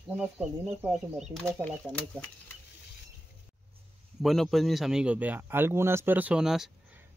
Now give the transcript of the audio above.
Unos colinos para sumergirlos a la caneca. Bueno, pues mis amigos, vea, algunas personas